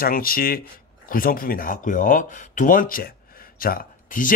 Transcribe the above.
장치 구성품이 나왔고요. 두 번째, 자, DJ.